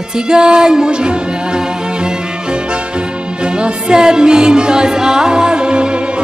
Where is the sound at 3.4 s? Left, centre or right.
Right.